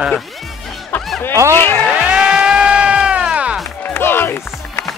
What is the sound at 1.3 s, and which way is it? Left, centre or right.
Speech, right.